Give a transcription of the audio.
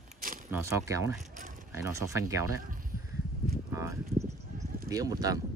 Lò xo kéo này. Đấy, lò xo phanh kéo đấy. Đấy. Đĩa một tầng.